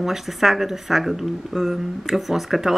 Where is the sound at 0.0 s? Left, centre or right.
Centre.